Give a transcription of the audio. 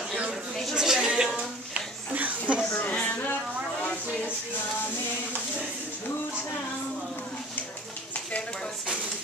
Santa Claus is coming to town. Santa Claus.